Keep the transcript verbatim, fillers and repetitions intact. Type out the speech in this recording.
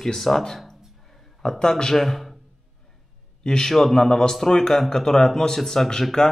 Сад, а также еще одна новостройка, которая относится к ЖК.